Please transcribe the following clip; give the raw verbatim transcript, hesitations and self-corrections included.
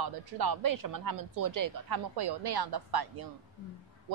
的知道为什么他们做这个，他们会有那样的反应。嗯。我。